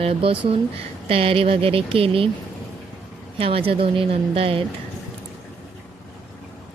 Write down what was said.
बसून तयारी वगैरे केली. ह्या माझ्या दोन्ही नंदा आहेत.